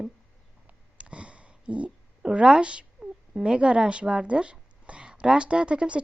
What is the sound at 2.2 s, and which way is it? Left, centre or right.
Speech, centre.